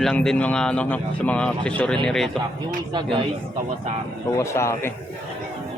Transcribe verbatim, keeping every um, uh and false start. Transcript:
Lang din mga ano no, sa mga accessory ni rito. Yung isa guys, Kawasaki. Kawasaki.